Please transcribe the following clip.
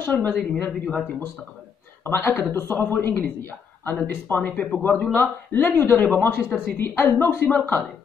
المزيد من الفيديوهات مستقبلا. طبعا أكدت الصحف الإنجليزية أن الإسباني بيب غوارديولا لن يدرب مانشستر سيتي الموسم القادم.